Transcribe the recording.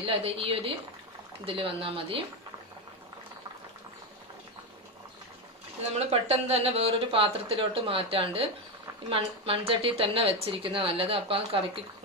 അത് ഈ ഒരു ഇതിൽ വന്നാൽ മതി. നമ്മൾ പെട്ടെന്ന് തന്നെ വേറൊരു പാത്രത്തിലോട്ട് മാറ്റാണ്ട് മൺചട്ടി തന്നെ വെച്ചിരിക്കുന്നത് നല്ലത്. അപ്പം കറിക്ക്.